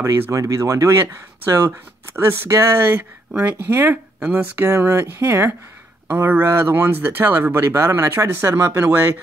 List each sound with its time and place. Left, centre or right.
0.0 s speech: right
2.9 s speech: right
4.2 s speech: centre
4.6 s speech: right